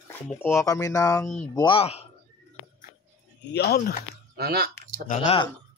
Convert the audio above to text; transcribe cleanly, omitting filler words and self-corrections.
Kumukuha kami ng buwa. Yan. Nganga. Nganga.